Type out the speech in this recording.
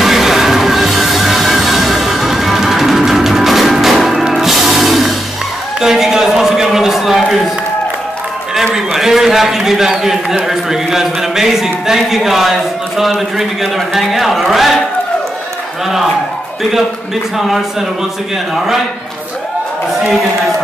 Thank you guys once again for the Slackers. And everybody. Very happy to be back here in Harrisburg. You guys have been amazing. Thank you guys. Let's all have a drink together and hang out, all right? Right on. Big up Midtown Arts Center once again, all right? We'll see you again next time.